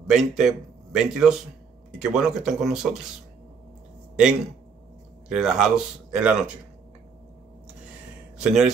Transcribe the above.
2022. Y qué bueno que están con nosotros en Relajados en la Noche. Señores.